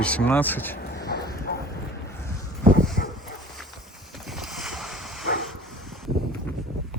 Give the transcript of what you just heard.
18.